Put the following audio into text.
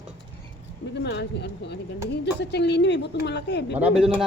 Bigyan mo alas ng alas ng Dito sa Tiang Lini, may butong malaki. Marami doon na.